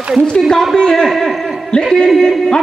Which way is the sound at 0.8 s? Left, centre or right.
Centre.